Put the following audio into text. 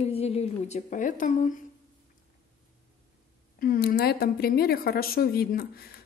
Люди. Поэтому на этом примере хорошо видно.